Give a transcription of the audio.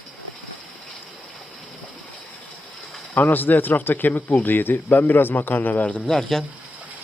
Anası da etrafta kemik buldu yedi. Ben biraz makarna verdim derken.